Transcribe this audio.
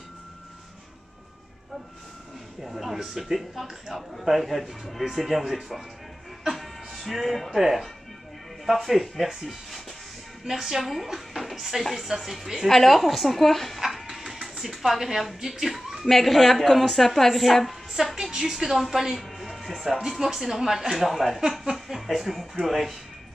Et on va de l'autre côté. Pas agréable. Pas agréable du tout, mais c'est bien, vous êtes forte. Super. Parfait, merci. Merci à vous. Ça y est, ça c'est fait. Alors, on ressent quoi? C'est pas agréable du tout. Mais agréable, comment ça, pas agréable? Ça pique jusque dans le palais. C'est ça. Dites-moi que c'est normal. C'est normal. Est-ce que vous pleurez?